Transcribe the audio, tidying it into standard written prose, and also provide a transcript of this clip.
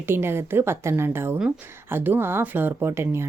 പെട്ടീന്റെ അകത്ത് 10 എണ്ണം ഉണ്ടാവും. അതും ആ ഫ്ലവർ പോട്ട് തന്നെയാണ്.